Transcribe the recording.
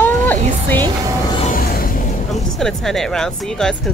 You see? I'm just going to turn it around so you guys can